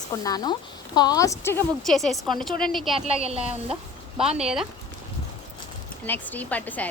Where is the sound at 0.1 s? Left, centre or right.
Centre.